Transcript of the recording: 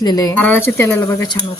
आहे. नारळाच्या तेलाला बघा छान.